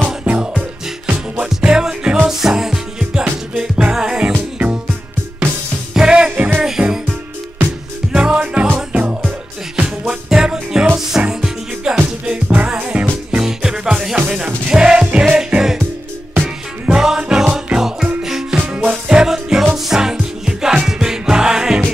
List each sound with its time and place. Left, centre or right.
0.2 s music: right
1.4 s music: centre
5.9 s music: centre
6.3 s music: right
6.6 s music: centre
8.1 s music: centre
9.8 s music: centre